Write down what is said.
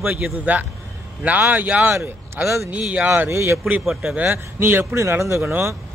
இதுதான். நான் யார், அதாவது நீ யார், எப்படிப்பட்டவன், நீ எப்படி நடந்துக்கணும்.